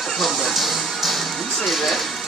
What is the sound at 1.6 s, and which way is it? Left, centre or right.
Speech, centre.